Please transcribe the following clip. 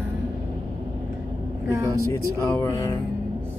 Because it's our